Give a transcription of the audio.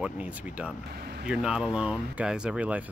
What needs to be done. You're not alone. Guys, every life